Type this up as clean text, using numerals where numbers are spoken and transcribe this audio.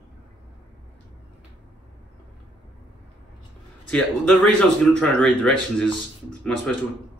So yeah, the reason I was going to try to read directions is, am I supposed to